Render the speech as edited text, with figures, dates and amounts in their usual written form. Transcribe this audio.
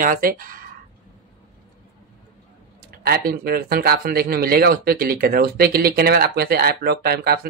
यहाँ से app encryption का ऑप्शन देखने को मिलेगा, उस पर क्लिक कर देना। उस पर क्लिक करने के बाद आपको यहाँ से app lock time का ऑप्शन।